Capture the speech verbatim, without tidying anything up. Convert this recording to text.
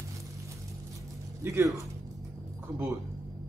이게 그 뭐.